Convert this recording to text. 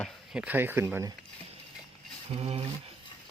เห็ดไข่ขึ้นมานี่